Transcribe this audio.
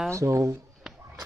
So.